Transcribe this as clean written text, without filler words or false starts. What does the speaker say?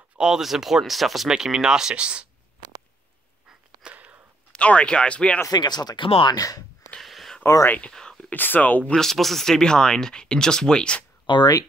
All this important stuff is making me nauseous. Alright, guys, we have to think of something. Come on. Alright, so we're supposed to stay behind and just wait. Alright?